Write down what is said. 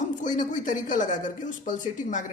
हम कोई ना कोई तरीका लगा करके उस पल्सेटिंग मैग्नेट।